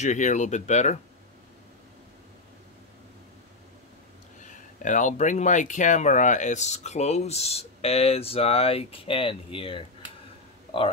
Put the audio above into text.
Here a little bit better. And I'll bring my camera as close as I can here. All right.